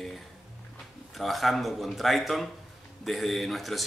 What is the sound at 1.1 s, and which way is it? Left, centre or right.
A man's voice, centre.